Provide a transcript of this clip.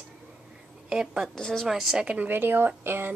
it, but this is my second video, and